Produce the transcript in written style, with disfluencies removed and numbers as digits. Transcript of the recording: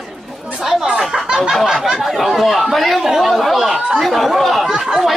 唔使望。豆哥啊，豆哥啊，唔係你要冇啊，豆哥啊，你要冇啊，我為。